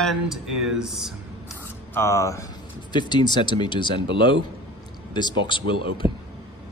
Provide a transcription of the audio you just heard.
Hand is 15 centimeters and below, this box will open.